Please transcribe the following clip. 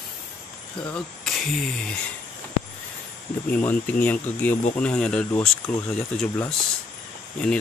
Okey. Dia punya mounting yang ke gearbox ni hanya ada dua skru saja, 17. Yang ini.